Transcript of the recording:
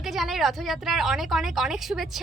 জানাই রথযাত্রার অনেক অনেক অনেক শুভেচ্ছা।